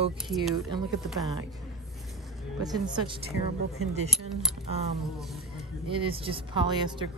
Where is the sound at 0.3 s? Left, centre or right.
Centre.